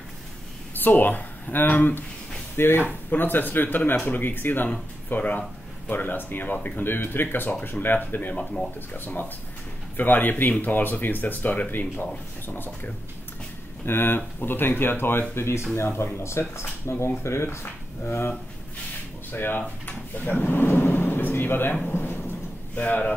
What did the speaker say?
Så, det vi på något sätt slutade med på logiksidan förra föreläsningen var att vi kunde uttrycka saker som lät lite mer matematiska, som att för varje primtal så finns det ett större primtal och sådana saker. Och då tänkte jag ta ett bevis som ni antagligen har sett någon gång förut och säga, försöka beskriva det. Det är